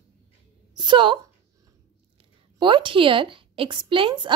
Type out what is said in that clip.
So, poet here explains